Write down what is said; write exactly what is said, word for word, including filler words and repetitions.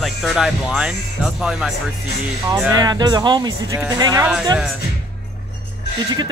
Like Third Eye Blind. That was probably my first C D. yeah. Oh man, they're the homies. Did you yeah. get to hang out with them? Yeah. Did you get to